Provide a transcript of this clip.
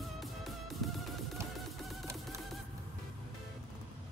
(no speech)